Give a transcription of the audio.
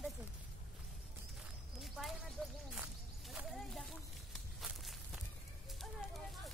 দেখুন।